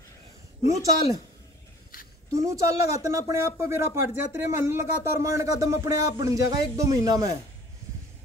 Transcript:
नू चाल, तू नू चाल लगा तना अपने आप पर बेरा पाट जा, तेरे मन लगातार मारने का दम अपने आप बन जाएगा 1-2 महीना में।